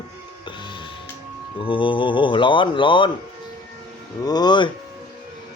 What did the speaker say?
โอ้โหร้อนร้อน เอ้ย